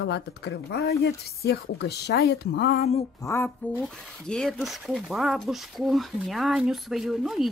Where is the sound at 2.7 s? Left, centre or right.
Left.